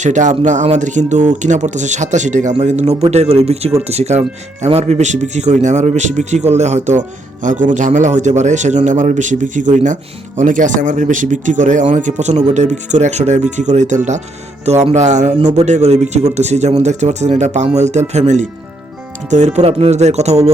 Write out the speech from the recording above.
সেটা আমাদের কিন্তু কিনা পড়তেছে 87 টাকা, আমরা কিন্তু 90 টাকা করে বিক্রি করতেছি, কারণ এমআরপি বেশি বিক্রি করি না। এমআরপি বেশি বিক্রি করলে হয়তো কোনো ঝামেলা হইতে পারে, সেজন্য এমআরপি বেশি বিক্রি করি না। অনেকে আছে এমআরপি বেশি বিক্রি করে, অনেকে 95 টাকা বিক্রি করে, 100 টাকা বিক্রি করে এই তেলটা। তো আমরা 90 টাকা করে বিক্রি করতেছি। যেমন দেখতে পাচ্ছেন এটা পাম অয়েল তেল ফ্যামিলি। তো এরপর আপনাদের কথা বলবো।